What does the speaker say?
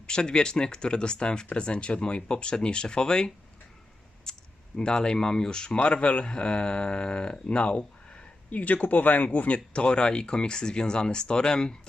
Przedwiecznych, które dostałem w prezencie od mojej poprzedniej szefowej. Dalej mam już Marvel Now, i gdzie kupowałem głównie Thora i komiksy związane z Thorem.